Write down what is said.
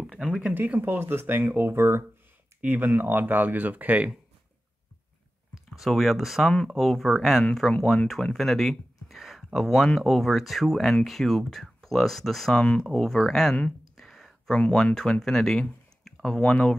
And we can decompose this thing over even and odd values of k. So we have the sum over n from 1 to infinity of 1 over 2n cubed plus the sum over n from 1 to infinity of 1 over